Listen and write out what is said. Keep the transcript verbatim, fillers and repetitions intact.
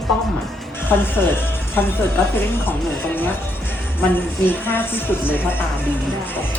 ป้อมอ่ะคอนเสิร์ตคอนเสิร์ตก็เซเว่นของหนูตรงเนี้ย มันมีค่าที่สุดเลยเพราะตาดี